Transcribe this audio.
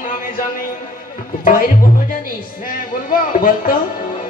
আমি জানি। জয়ের গুণ জানিস? হ্যাঁ, বলবো। বলতো।